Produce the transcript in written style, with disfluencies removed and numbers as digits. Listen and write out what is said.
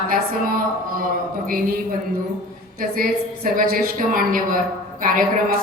मातासम भगिनी, बंधू तसेच सर्व ज्येष्ठ मान्यवर, कार्यक्रमा.